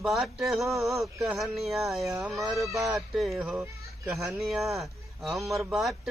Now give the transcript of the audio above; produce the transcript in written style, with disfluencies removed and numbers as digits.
बाटे हो, कहनिया अमर बाटे हो, कहनिया अमर बाटे।